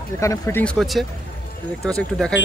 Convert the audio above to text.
এখানে ফিটিংস করছে, দেখতে পাচ্ছ, একটু দেখাই।